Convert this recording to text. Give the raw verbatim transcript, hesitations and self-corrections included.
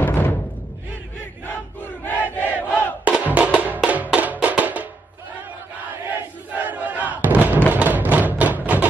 निर्विघ्नं कुरु मे देव. सर्वकार्येषु सर्वदा.